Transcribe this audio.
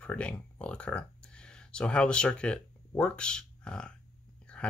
Printing will occur. So how the circuit works, your